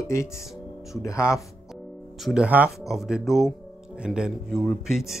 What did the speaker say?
It to the half of the dough, and then you repeat.